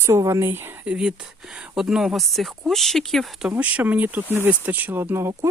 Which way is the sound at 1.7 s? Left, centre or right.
Centre.